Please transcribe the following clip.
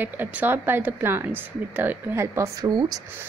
Get absorbed by the plants with the help of roots.